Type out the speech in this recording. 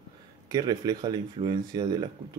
Que refleja la influencia de la cultura.